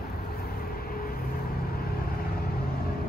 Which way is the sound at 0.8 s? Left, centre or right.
Left.